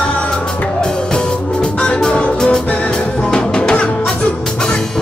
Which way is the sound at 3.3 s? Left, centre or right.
Centre.